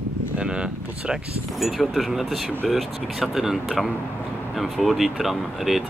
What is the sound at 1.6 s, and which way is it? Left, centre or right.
Speech, centre.